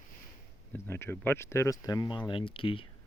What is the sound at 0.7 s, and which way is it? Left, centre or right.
Speech, left.